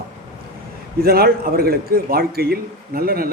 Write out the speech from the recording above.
இதனால் அவர்களுக்கு வாழ்க்கையில் நல்ல நல்ல